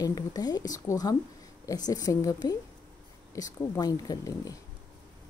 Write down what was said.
And होता है, इसको हम ऐसे फिंगर पे इसको वाइंड कर लेंगे।